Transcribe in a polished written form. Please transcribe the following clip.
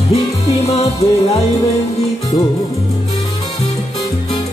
Víctima del ay bendito.